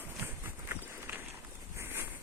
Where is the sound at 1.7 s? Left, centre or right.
Right.